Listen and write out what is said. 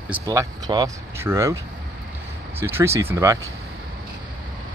Is black cloth throughout. So you have three seats in the back.